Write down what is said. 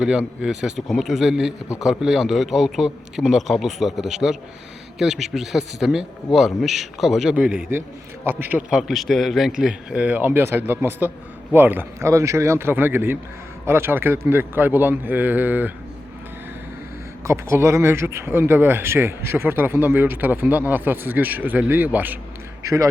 Algılayan sesli komut özelliği, Apple CarPlay, Android Auto ki bunlar kablosuz arkadaşlar. Gelişmiş bir ses sistemi varmış. Kabaca böyleydi. 64 farklı işte renkli ambiyans aydınlatması da vardı. Aracın şöyle yan tarafına geleyim. Araç hareket ettiğinde kaybolan kapı kolları mevcut. Önde ve şoför tarafından ve yolcu tarafından anahtarsız giriş özelliği var. Şöyle.